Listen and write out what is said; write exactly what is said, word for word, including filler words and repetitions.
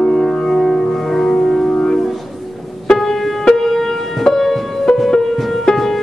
(no speech)